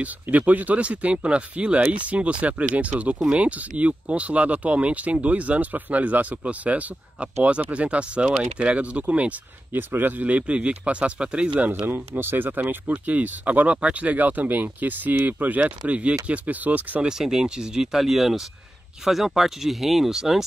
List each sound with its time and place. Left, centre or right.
0.0 s speech: right
9.7 s speech: right
10.2 s speech: right
11.8 s speech: right
13.0 s speech: right
15.9 s speech: right
17.2 s speech: centre